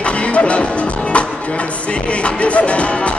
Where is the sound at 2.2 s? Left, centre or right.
Left.